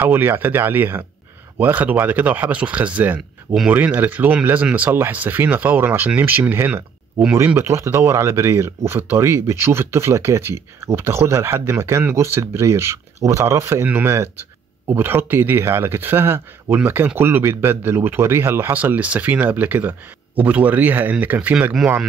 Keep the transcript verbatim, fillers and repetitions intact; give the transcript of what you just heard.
حاول يعتدي عليها، واخدوا بعد كده وحبسه في خزان. ومورين قالت لهم لازم نصلح السفينة فورا عشان نمشي من هنا. ومورين بتروح تدور على برير، وفي الطريق بتشوف الطفلة كاتي وبتاخدها لحد مكان جثة برير وبتعرفها انه مات، وبتحط ايديها على كتفها والمكان كله بيتبدل، وبتوريها اللي حصل للسفينة قبل كده، وبتوريها ان كان في مجموعة من.